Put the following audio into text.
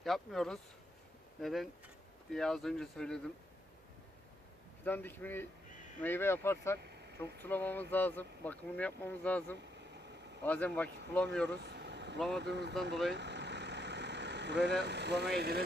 Yapmıyoruz. Neden diye az önce söyledim. Fidan dikimini meyve yaparsak çok sulamamız lazım. Bakımını yapmamız lazım. Bazen vakit bulamıyoruz. Bulamadığımızdan dolayı buraya sulamaya gelemiyoruz.